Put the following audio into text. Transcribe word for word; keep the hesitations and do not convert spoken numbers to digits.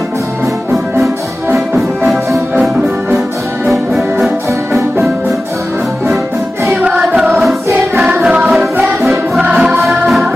Była noc, ciemna noc, wiatr i mgła.